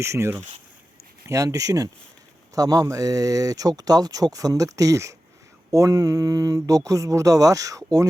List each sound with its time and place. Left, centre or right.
0.0 s speech: right
1.3 s speech: right